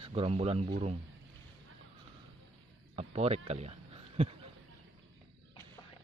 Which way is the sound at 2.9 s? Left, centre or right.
Right.